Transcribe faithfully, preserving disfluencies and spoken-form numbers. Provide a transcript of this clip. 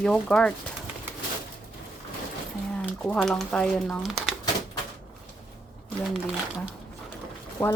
Yogurt. Ayan, kuha lang tayo ng yan dito. Kuha.